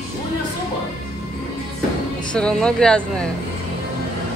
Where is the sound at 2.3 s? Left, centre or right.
Centre.